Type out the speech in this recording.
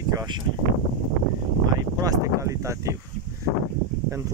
Eu așa, mai proaste calitativ. Pentru